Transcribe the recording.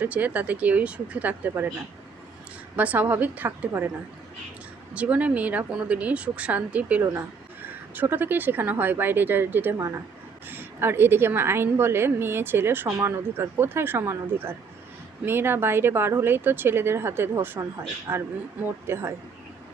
ঘটেছে তাতে কেউই সুখে থাকতে পারে না বা স্বাভাবিক থাকতে পারে না। জীবনে মেয়েরা কোনোদিনই সুখ শান্তি পেল না। ছোটো থেকেই শেখানো হয় বাইরে যেতে মানা। আর এদিকে আমার আইন বলে মেয়ে ছেলে সমান অধিকার। কোথায় সমান অধিকার? মেয়েরা বাইরে বার হলেই তো ছেলেদের হাতে ধর্ষণ হয় আর মরতে হয়।